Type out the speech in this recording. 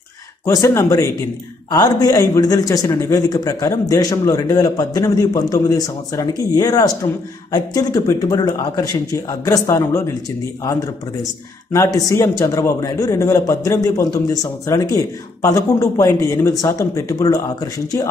Question number 18. RBI విడుదల చేసిన నివేదిక ప్రకారం దేశంలో 2018-19 సంవత్సరానికి ఏ రాష్ట్రం అత్యధిక పెట్టుబడులు ఆకర్షించి అగ్రస్థానంలో నిలిచింది? ఆంధ్రప్రదేశ్. నాటి సీఎం చంద్రబాబు నాయుడు 2018-19 సంవత్సరానికి 11.8% పెట్టుబడులు ఆకర్షించి